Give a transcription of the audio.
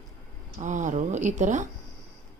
6 ಈ ಥರ.